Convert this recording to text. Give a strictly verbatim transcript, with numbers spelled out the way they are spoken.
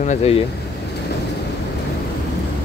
चाहिए।